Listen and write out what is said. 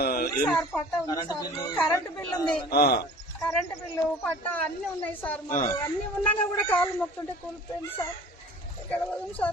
Sir, పట్టా ఉంది sir, current bill ఉంది. Current bill, పట్టా అన్ని ఉన్నాయి సార్ మాకు. అన్ని ఉన్నాక కూడా కాళ్ళు మొక్కుంటే కూలిపోయింది సార్. ఎక్కడ పోదాం సార్?